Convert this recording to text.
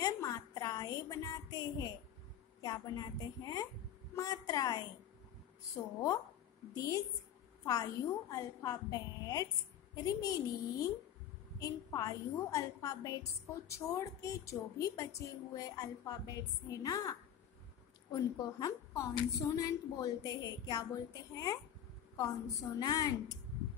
मात्राएं बनाते हैं। क्या बनाते हैं? मात्राएं। So these five alphabets remaining, in five alphabets को छोड़ के जो भी बचे हुए अल्फाबेट्स हैं ना, उनको हम कॉन्सोनेंट बोलते हैं। क्या बोलते हैं? कॉन्सोनेंट।